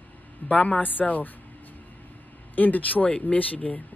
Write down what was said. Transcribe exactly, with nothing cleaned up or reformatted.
By myself in Detroit, Michigan.